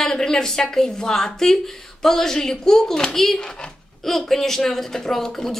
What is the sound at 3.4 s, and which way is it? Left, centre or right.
Speech, left.